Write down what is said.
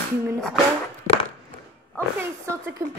2 minutes ago. Okay, so to